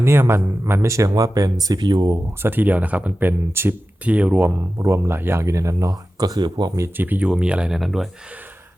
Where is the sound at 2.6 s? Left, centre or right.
Right.